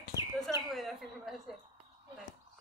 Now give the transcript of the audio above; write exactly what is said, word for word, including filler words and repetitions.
Los amo de la filmación. Dale.